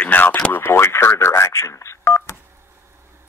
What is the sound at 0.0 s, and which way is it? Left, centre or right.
Radio, left.